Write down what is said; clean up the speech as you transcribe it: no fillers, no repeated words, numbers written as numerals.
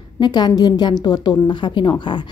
ในการยืนยันตัวตนนะคะ พี่น้องค่ะ